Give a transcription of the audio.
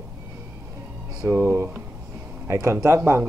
So I contact Bango.